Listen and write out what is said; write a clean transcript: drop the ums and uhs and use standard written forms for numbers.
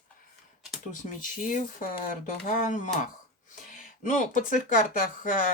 Туз мечів, Ердоган, Маг. Ну, по цих картах.